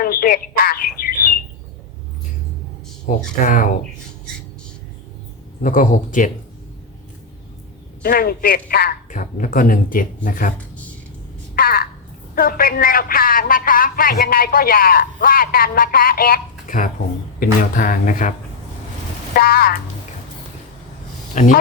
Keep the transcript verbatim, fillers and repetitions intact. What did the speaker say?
นึ่งเจ็ดค่ะ หกเก้าแล้วก็หกเจ็ด หนึ่งเจ็ดค่ะ ครับ แล้วก็หนึ่งเจ็ดนะครับ ค่ะ คือเป็นแนวทางนะคะ ถ้ายังไงก็อย่าว่ากันนะคะแอด ครับผมเป็นแนวทางนะครับ จ้า อันนี้